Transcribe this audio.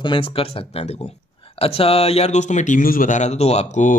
Performance कर सकते हैं। देखो अच्छा यार दोस्तों, मैं टीम न्यूज़ बता रहा था तो आपको।